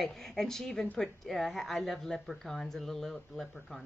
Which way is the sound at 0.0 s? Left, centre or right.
Centre.